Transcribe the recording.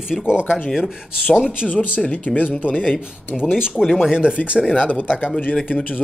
Prefiro colocar dinheiro só no Tesouro Selic mesmo, não tô nem aí. Não vou nem escolher uma renda fixa nem nada, vou tacar meu dinheiro aqui no Tesouro.